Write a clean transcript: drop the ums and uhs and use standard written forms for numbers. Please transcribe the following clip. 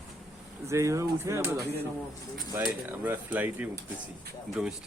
যেইভাবে উঠে আমরা যাচ্ছি। ভাই, আমরা ফ্লাইটে উঠতেছি ডোমেস্টিক।